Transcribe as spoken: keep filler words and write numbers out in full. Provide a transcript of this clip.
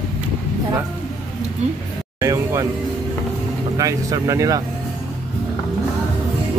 Sarap. Hmm? Yung kwan. Pagkain, serve na nila.